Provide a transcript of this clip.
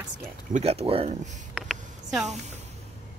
Basket. We got the worm. So.